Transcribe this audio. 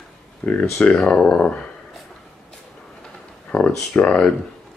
You can see how it's dried.